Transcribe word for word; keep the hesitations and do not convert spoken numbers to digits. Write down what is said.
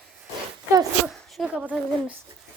Arkadaşlar, şunu kapatabilir misin?